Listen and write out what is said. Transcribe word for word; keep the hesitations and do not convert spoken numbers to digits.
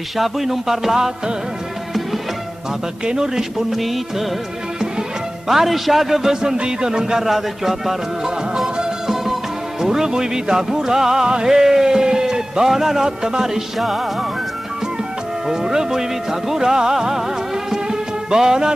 Voi non parlate, ma perché non rispondete? Marescià che vi sentite non carrate più a parlare. Pure voi vi da curare, eh, buonanotte marescià. Pure voi vi da curare, buonanotte.